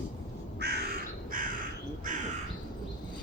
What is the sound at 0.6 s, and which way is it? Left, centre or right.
Crow, right.